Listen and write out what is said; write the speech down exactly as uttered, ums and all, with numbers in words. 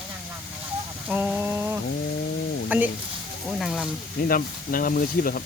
นางรำมารำถวาย อ๋อ โอ้ อันนี้โอ้นางร นี่นำนางรำมืออาชีพเหรอครับ